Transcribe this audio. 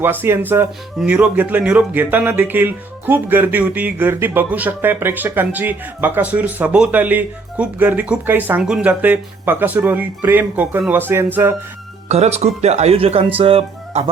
वासियांचा निरोप घेतला. निरोप घेताना देखील खूप गर्दी होती. गर्दी बघू शकताय प्रेक्षकांची. बकासूर सभोवताली खूप गर्दी, खूप काही सांगून जाते बकासूरवरील प्रेम कोकणवासियांचं. खरंच खूप त्या आयोजकांचं.